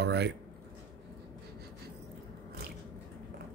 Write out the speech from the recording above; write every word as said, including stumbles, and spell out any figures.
All right.